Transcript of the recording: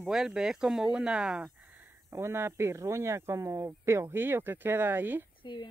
Vuelve, es como una pirruña, como piojillo que queda ahí. Sí.